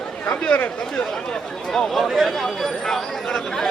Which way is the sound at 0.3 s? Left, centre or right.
Left.